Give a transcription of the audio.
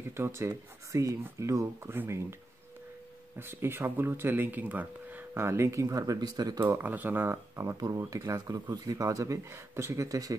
সেক্ষেত্রে হচ্ছে সিম, look, remained, এই সবগুলো হচ্ছে linking verb. Linking ভার্বের বিস্তারিত আলোচনা আমার পূর্ববর্তী ক্লাসগুলো খুঁজলেই পাওয়া যাবে। তো সেক্ষেত্রে।